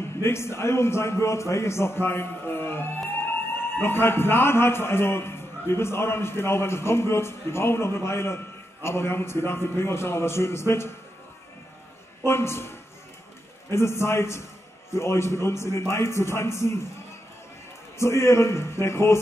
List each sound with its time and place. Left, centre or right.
0.2 s a man's voice: left
12.2 s a man's voice: left
17.9 s a man's voice: left